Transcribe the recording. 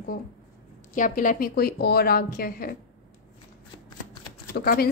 को कि आपकी लाइफ में कोई और आ गया है। तो काफ़ी।